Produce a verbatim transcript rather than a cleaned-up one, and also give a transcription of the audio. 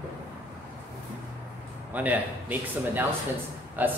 I want to make some announcements. Uh,